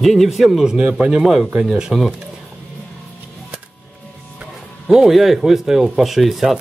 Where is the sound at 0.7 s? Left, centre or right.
Centre.